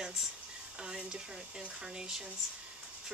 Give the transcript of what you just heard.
In different incarnations.